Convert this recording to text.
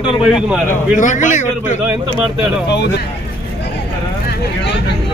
ಬೈಯುದು ಮಾರ್ರೆ, ಎಂತ ಮಾಡ್ತಾ? ಹೌದು.